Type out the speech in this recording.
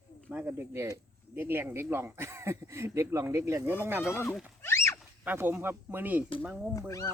มากับเด็กเด็กเด็กแรงเด็กหลอง เด็กหลองเด็กแรงโยนลงน้ำตรงนั้น ป้าผมครับเมื่อนี้สิมางมเบิ่งว่า